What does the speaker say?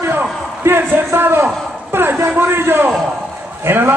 Bien sentado, Brian Murillo. El